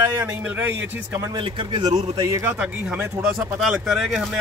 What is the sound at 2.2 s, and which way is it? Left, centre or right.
Speech, right.